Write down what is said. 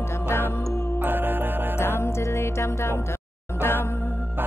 dum dum. Dum diddly dum dum dum dum.